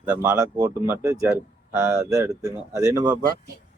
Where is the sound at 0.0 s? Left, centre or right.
Centre.